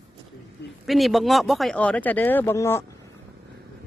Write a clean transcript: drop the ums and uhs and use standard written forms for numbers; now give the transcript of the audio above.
ปีนี้บ่เงาะบ่ค่อยออกเด้อจ้ะเด้อบ่เงาะ